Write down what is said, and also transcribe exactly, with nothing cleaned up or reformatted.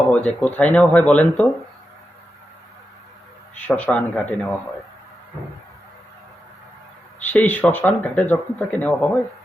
যে কোথায় নেওয়া হয় বলেন তো? শ্মশান ঘাটে নেওয়া হয়। সেই শ্মশান ঘাটে যখন তাকে নেওয়া হয়।